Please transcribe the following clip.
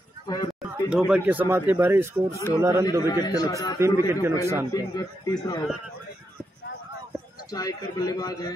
2 over की समाप्ति भरे score 16 run 2 wicket के नुकसान, 3 विकेट के नुकसान पर। तीसरा ओवर स्ट्राइकर बल्लेबाज है।